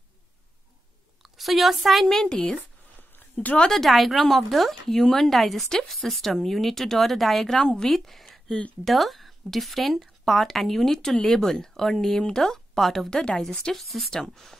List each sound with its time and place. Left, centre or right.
1.2 s a woman's voice: centre
2.2 s a woman's voice: centre
13.7 s speech: centre